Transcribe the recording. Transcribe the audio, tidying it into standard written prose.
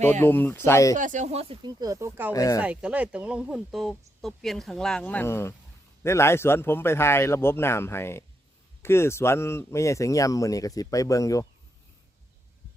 ตัวลุมใส่ เพื่อเสียหัวสปริงเกอร์ตัวเก่าไว้ใส่ก็เลยต้องลงทุนตัวเปลี่ยนข้างล่างมัน ในหลายสวนผมไปถ่ายระบบน้ำให้ คือสวนไม่ใช่เสียงยำมื้อนี้ก็สิไปเบิ่งอยู่